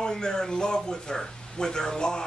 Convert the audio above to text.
They're in love with her, with her lies.